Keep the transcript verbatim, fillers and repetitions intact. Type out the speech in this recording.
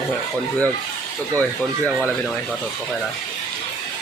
คนเพื่องก็โกยคนเพื่องว่าอะไรพี่น้องขอโทษขอไปละ